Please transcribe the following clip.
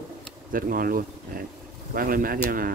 Rất ngon luôn. Đấy. Bác lên mã cho em là.